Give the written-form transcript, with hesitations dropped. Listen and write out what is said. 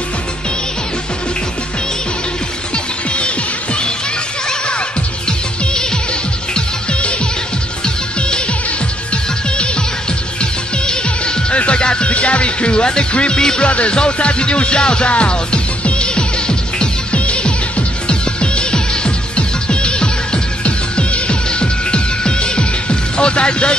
And it's like out to the Gary crew and the Grimby Brothers. Hold tight to new shout out. Hold tight to